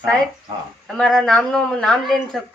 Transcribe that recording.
સાહેબ, તમારા નામનું નામ લઈને.